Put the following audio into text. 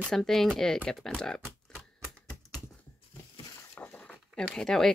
Something, it gets bent up. Okay, that way.